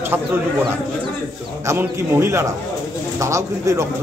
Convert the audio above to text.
ছাত্র যুবরা, এমনকি মহিলারা, তারাও কিন্তু এই রক্ত।